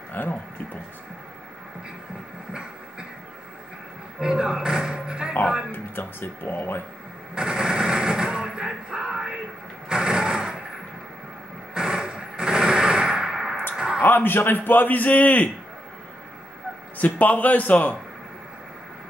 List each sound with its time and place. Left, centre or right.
0.1 s speech: left
4.2 s speech: centre
5.7 s speech: left
7.3 s a sound: centre
9.8 s vehicle: centre
11.7 s a sound: centre
14.0 s a man's voice: left
17.0 s a man's voice: left